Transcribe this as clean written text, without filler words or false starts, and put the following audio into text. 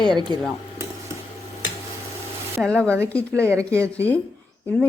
இறக்கிடலாம். நல்லா வதக்கி கீழே இறக்கியாச்சு. இனிமேல்.